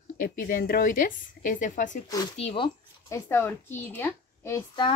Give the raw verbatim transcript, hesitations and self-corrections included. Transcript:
Epidendroides es de fácil cultivo. Esta orquídea está